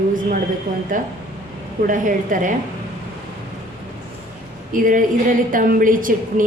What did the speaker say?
Use ಮಾಡಬೇಕು ಅಂತ ಕೂಡ ಹೇಳ್ತಾರೆ. ಇದರಲ್ಲಿ ತಂಬುಳಿ, ಚಟ್ನಿ.